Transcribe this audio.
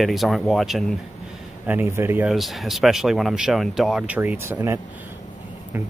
Kitties aren't watching any videos, especially when I'm showing dog treats in it. And